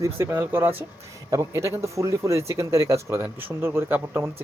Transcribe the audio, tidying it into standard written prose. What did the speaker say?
স্লিভসে panel করা আছে এবং এটা কিন্তু fully full chicken curry কাজ করা। দেখেন কি সুন্দর করে কাপড়টার মধ্যে।